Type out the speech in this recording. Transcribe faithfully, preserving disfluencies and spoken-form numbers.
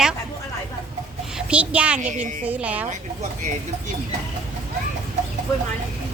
พริกย่างยายพินซื้อแล้ว เป็นพวกเอน้ำจิ้ม กล้วยไม้น้ำจิ้ม.